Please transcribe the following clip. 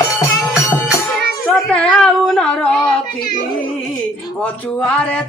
ତତେ ଆଉ ନ ରଖିବି ଅଛୁଆରେ।